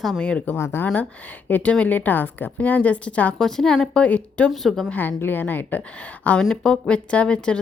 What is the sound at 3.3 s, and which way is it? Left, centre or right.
Speech, centre.